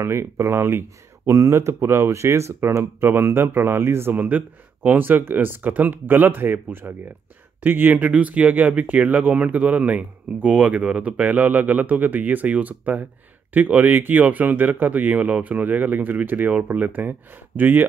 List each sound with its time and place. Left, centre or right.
0.0 s speech: right
1.2 s speech: right
2.8 s speech: right